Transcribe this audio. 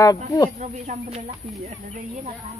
Puh. Robi sambel lah. Iyâ. Iyâ, makan.